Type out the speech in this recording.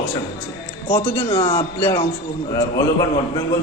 Auction হচ্ছে। কতজন player অংশগ্রহণ করছে? All over North Bengal.